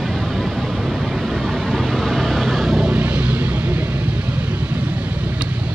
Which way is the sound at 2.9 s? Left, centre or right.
Right.